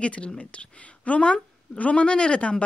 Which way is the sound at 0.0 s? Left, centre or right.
Left.